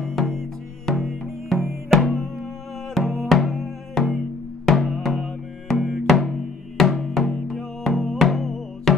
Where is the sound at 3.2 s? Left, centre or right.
Centre.